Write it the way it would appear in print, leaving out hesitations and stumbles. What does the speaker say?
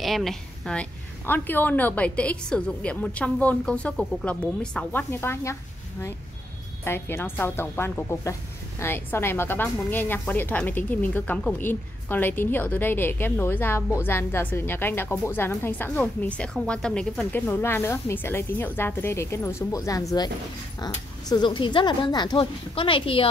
Em này. Đấy. Onkyo N7TX sử dụng điện 100V, công suất của cục là 46W nha các bác nhá. Đấy. Đây, phía đằng sau tổng quan của cục đây. Đấy, sau này mà các bác muốn nghe nhạc qua điện thoại máy tính thì mình cứ cắm cổng in, còn lấy tín hiệu từ đây để kết nối ra bộ dàn. Giả sử nhà các anh đã có bộ dàn âm thanh sẵn rồi, mình sẽ không quan tâm đến cái phần kết nối loa nữa, mình sẽ lấy tín hiệu ra từ đây để kết nối xuống bộ dàn dưới. Đó. Sử dụng thì rất là đơn giản thôi. Con này thì